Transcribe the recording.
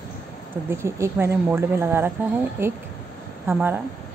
तो देखिए एक मैंने मोल्ड में लगा रखा है, एक हमारा।